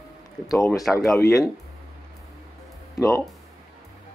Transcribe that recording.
Que todo me salga bien, ¿no?